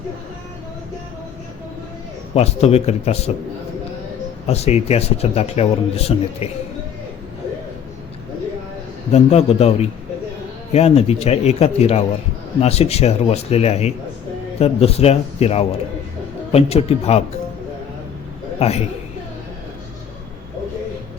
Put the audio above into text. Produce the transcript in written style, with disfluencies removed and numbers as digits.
वास्तव्य करीत असत, असे इतिहासाच्या दाखल्यावरून दिसून येते. गंगा गोदावरी या नदीच्या एका तीरावर नाशिक शहर वसलेले आहे, तर दुसऱ्या तीरावर पंचवटी भाग आहे.